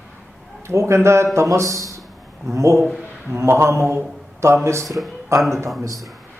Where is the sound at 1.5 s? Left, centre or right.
Right.